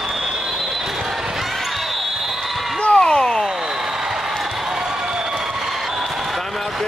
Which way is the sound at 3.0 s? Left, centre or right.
Left.